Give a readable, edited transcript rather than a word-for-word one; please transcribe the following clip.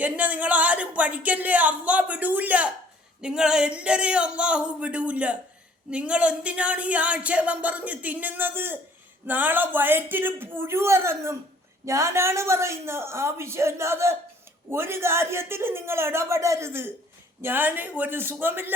എന്നെ നിങ്ങളാരും പഠിക്കല്ലേ, അള്ളാഹ് വിടൂല. നിങ്ങളെ എല്ലാവരെയും അള്ളാഹു വിടൂല. നിങ്ങൾ എന്തിനാണ് ഈ ആക്ഷേപം പറഞ്ഞ് തിന്നുന്നത്? നാളെ വയറ്റിൽ പുഴുവിറങ്ങും. ഞാനാണ് പറയുന്നത്, ആവശ്യമില്ലാതെ ഒരു കാര്യത്തിൽ നിങ്ങൾ ഇടപെടരുത്. ഞാൻ ഒരു സുഖമില്ല.